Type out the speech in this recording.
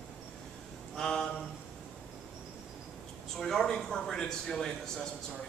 So we've already incorporated CLA and assessments already.